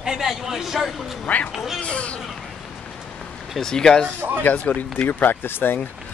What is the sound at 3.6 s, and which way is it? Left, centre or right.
Speech, centre.